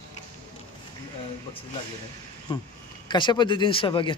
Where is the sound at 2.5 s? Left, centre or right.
Centre.